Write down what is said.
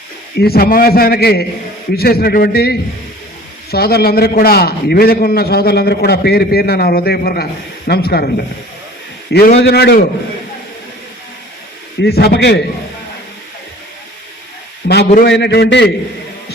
ఈ సమావేశానికి విశేషినటువంటి సోదరులందరికీ కూడా, ఈ వేదిక ఉన్న సోదరులందరికీ కూడా పేరు పేరున నా హృదయపూర్వక నమస్కారాలు. ఈ రోజు నాడు ఈ సభకి మా గురువు అయినటువంటి